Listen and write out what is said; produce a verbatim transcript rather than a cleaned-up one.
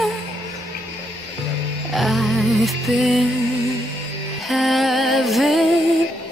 I've been having.